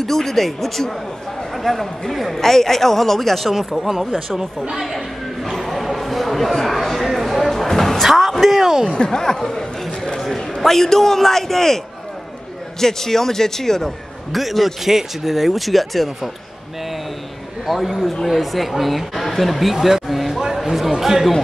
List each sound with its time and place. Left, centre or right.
0.0 s a man's voice: centre
4.6 s speech: centre
5.4 s a sound: centre
7.6 s music: centre
8.0 s a sound: centre
8.9 s speech: left
10.6 s a man's voice: centre
12.8 s a man's voice: centre
14.3 s speech: centre
17.6 s speech: centre
20.6 s a sound: centre
21.0 s speech: centre